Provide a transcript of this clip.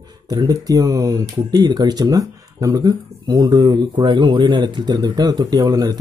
இந்த ரெண்டுத்தையும் கூட்டி இது கழிச்சோம்னா நம்மளுக்கு மூன்று குழாய்களும் ஒரே நேரத்தில் திறந்து விட்டால் தொட்டி எவ்வளோ நேரத்தில்